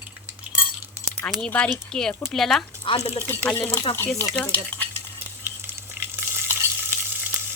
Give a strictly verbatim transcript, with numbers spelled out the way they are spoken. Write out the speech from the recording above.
आणि बारीक के कुठल्याला आलं लसूण पेस्ट पण आलं लसूण टाकून घेऊ आपण पेस्ट. त्याच्यात.